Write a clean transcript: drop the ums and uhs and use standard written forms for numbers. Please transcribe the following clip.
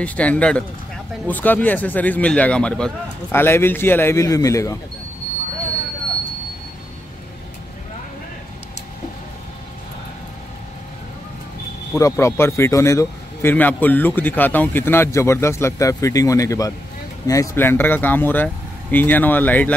Standard उसका भी accessories मिल जाएगा हमारे पास। अलॉय व्हील चाहिए, अलॉय व्हील भी मिलेगा। पूरा प्रॉपर फिट होने दो, फिर मैं आपको लुक दिखाता हूँ कितना ज़बरदस्त लगता है फिटिंग होने के बाद। यहाँ स्प्लेंडर का काम हो रहा है, इंजन और लाइट।